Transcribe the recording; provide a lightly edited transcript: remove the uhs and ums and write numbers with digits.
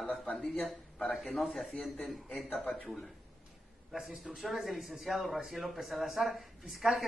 Las pandillas para que no se asienten en Tapachula. Las instrucciones del licenciado Raciel López Salazar, fiscal